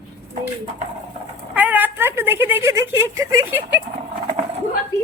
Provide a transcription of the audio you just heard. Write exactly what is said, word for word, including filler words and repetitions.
আরে রাতটা একটু দেখি দেখি দেখি একটু দেখি।